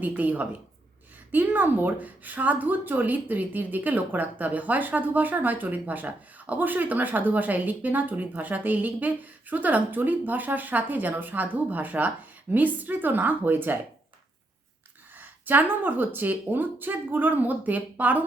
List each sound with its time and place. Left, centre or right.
0.0 s a woman's voice: right
15.2 s a woman's voice: right